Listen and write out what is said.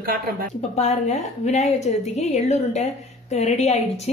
காட்டுறேன். இப்போ பாருங்க, விநாயகர் சதுர்த்திக்கு எள்ளுருண்டை ரெடி ஆயிடுச்சு.